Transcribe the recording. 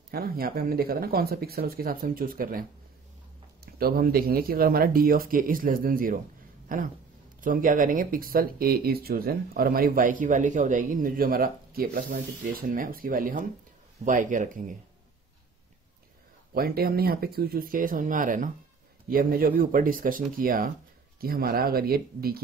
है ना। यहाँ पे हमने देखा था ना कौन सा पिक्सल उसके हिसाब से हम चूज कर रहे हैं। तो अब हम देखेंगे कि अगर हमारा d of k is less than 0 है ना, तो हम क्या करेंगे, pixel A is chosen और हमारी y की वैल्यू क्या हो जाएगी, जो हमारा k plus 1 iteration में है उसकी वैल्यू हम y के रखेंगे। पॉइंट ए हमने यहाँ पे क्यों चूज किया ये समझ में आ रहा है ना। ये हमने जो अभी ऊपर डिस्कशन किया कि हमारा अगर ये d की